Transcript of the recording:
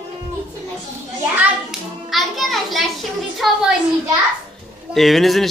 Arkadaşlar şimdi top oynayacağız. Evinizin.